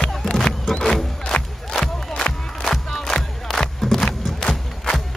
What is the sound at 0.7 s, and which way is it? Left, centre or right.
Music, centre.